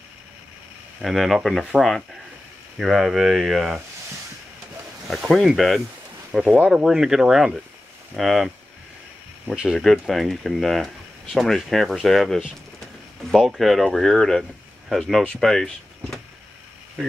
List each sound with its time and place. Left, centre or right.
1.0 s speech: centre
5.3 s speech: centre
9.8 s speech: centre
12.8 s a sound: centre
13.6 s speech: centre